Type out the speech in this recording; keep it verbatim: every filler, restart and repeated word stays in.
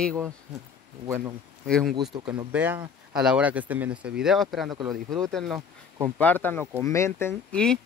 Amigos, bueno, es un gusto que nos vean a la hora que estén viendo este video, esperando que lo disfruten, lo compartan, lo comenten y